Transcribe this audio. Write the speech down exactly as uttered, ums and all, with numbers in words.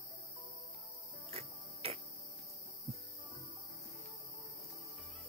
(no speech)